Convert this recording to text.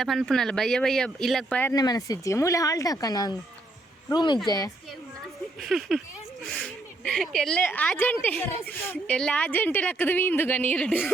ಪನ್ಪುನಲ್ಲ ಬಯ್ಯ ಬಯ್ಯ ಇಲ್ಲ ಪಯರ್ನೆ ಮನಸ್ಸಿಜ್ಜಿ ಮೂಲೆ ಹಾಲ್ಟ್ ಹಾಕ ನಾನು ರೂಮ್ ಇಜ್ಜೆ. ಎಲ್ಲ ಆಜಂಟೆ, ಎಲ್ಲ ಆಜಂಟೆ ಲಕ್ಕದ ಮೀಂದುಗ ನೀರುಡು.